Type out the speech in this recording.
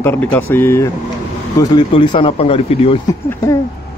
Ntar dikasih tulisan apa nggak di videonya.